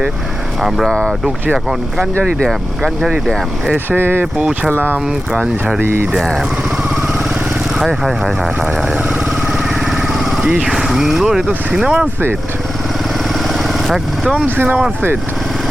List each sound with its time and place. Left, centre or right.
0.9 s speech: centre
3.8 s speech: right
4.4 s speech: centre
5.8 s speech: right
8.0 s vehicle: centre
10.7 s speech: centre
13.5 s vehicle: centre
14.4 s speech: right